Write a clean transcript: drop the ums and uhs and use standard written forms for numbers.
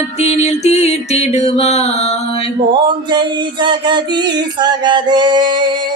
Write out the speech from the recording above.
தீர்த்திடுவாய். Om Jai ஜெகதீசகரே.